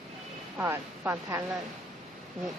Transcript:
啊，访谈了你。